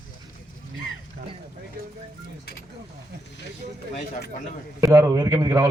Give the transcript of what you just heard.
గారు వేదిక మీదకి రావాలి.